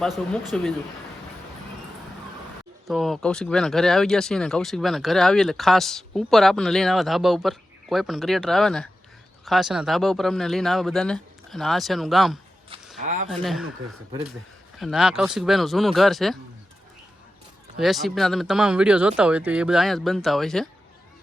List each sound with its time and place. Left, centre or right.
0.0 s speech: centre
2.8 s speech: centre
13.0 s speech: right
13.2 s speech: centre
14.8 s speech: centre
17.7 s speech: centre